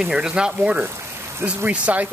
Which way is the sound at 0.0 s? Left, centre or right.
Centre.